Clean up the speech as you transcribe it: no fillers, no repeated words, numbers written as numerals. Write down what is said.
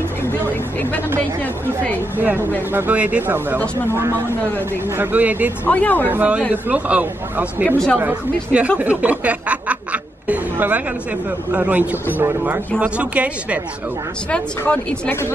Ik ben een beetje privé. Ja, maar wil jij dit dan wel? Dat is mijn hormonen ding. Maar wil jij dit? Oh ja hoor, wel in de vlog? Oh, als ik heb mezelf wel gemist. Ja. Maar wij gaan dus even een rondje op de Noordermarkt. Wat zoek jij? Swets ook? Swets, gewoon iets lekkers.